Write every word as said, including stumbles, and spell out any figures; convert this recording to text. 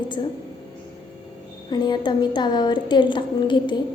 आणि आता मी तव्यावर तेल टाकून घेते.